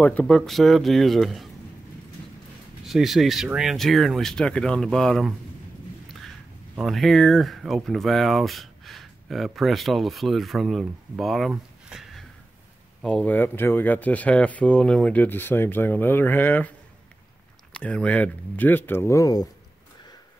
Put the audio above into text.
Like the book said, to use a CC syringe here, and we stuck it on the bottom on here, opened the valves, pressed all the fluid from the bottom all the way up until we got this half full, and then we did the same thing on the other half, and we had just a little